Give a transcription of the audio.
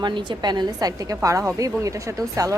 নিচে প্যানেলের সাইড থেকে ফাড়া হবে এবং এটার সাথেও সালোয়ার।